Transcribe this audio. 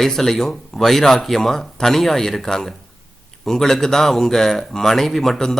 வயசுலையும் வைராக்கியமா தனியா இருக்காங்க. உங்களுக்கு தான் உங்க மனைவி மட்டும்தான்.